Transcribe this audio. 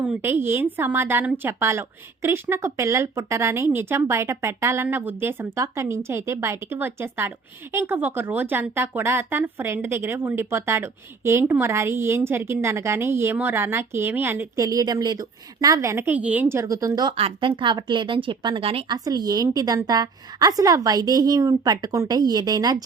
ఉంటే ఏం సమాధానం చెప్పాలో, కృష్ణకు పిల్లలు పుట్టరని నిజం బయట పెట్టాలన్న ఉద్దేశంతో అక్కడి నుంచి అయితే బయటికి వచ్చేస్తాడు. ఇంకా ఒక రోజంతా కూడా తన ఫ్రెండ్ దగ్గరే ఉండిపోతాడు. ఏంటి మురారి ఏం జరిగింది అనగానే, ఏమో రా నాకేమీ అని తెలియడం లేదు, నా వెనక ఏం జరుగుతుందో అర్థం కావట్లేదని చెప్పాను. కానీ అసలు ఏంటిదంతా, అసలు ఆ వైదేహి పట్టుకుంటే ఏదైనా